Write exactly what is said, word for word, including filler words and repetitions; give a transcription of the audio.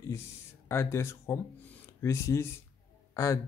Is A D S ROM. This is A.